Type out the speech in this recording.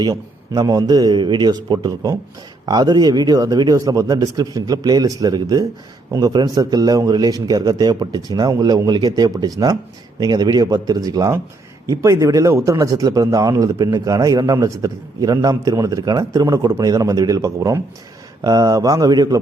நம்ம வந்து வீடியோஸ் போட்டிருக்கோம். அதோடைய வீடியோ, அந்த வீடியோஸ்லாம் பார்த்தீங்கன்னா டிஸ்கிரிப்ஷனில் ப்ளேலிஸ்ட்டில் இருக்குது. உங்கள் ஃப்ரெண்ட்ஸ் சர்க்கிளில், உங்கள் ரிலேஷனுக்கு யாருக்கா தேவைப்பட்டுச்சுன்னா, உங்களுக்கே தேவைப்பட்டுச்சுன்னா நீங்கள் அந்த வீடியோ பார்த்து தெரிஞ்சுக்கலாம். இப்போ இந்த வீடியோவில் உத்தர நட்சத்திரத்தில் பிறந்த ஆண் அல்லது பெண்ணுக்கான இரண்டாம் திருமணத்திற்கான திருமண கொடுப்பனை தான் நம்ம இந்த வீடியோவில் பார்க்க போகிறோம். வாங்க வீடியோக்குள்ளே.